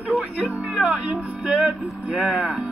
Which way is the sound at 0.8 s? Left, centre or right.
Right.